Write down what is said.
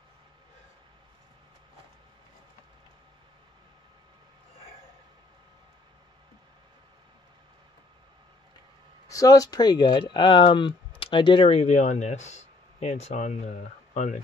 So it's pretty good. I did a review on this. It's on the